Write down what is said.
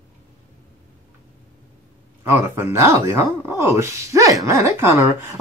Oh, the finale, huh? Oh, shit, man. That kind of...